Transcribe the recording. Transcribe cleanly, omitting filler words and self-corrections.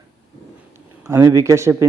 আমি বিকাশে পিন।